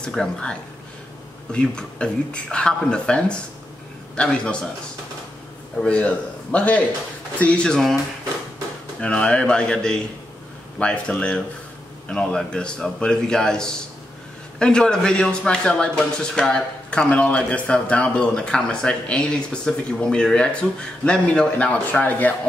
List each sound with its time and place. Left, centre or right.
0.0 s a man's voice: centre
5.8 s a man's voice: centre
9.0 s a man's voice: centre